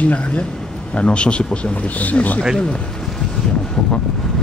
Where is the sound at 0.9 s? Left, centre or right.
Left.